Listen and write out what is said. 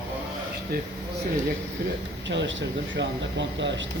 İşte silecek çalıştırdım şu anda, kontağı açtım.